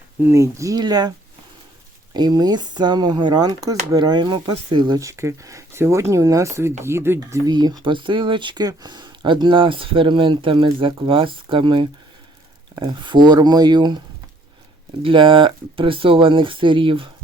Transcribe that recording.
Неділя. І ми з самого ранку збираємо посилочки. Сьогодні у нас від'їдуть дві посилочки. Одна з ферментами, заквасками, формою для пресованих сирів.